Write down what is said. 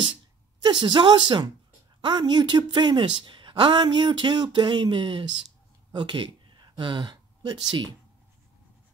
This is awesome! I'm YouTube famous! I'm YouTube famous! Okay, let's see.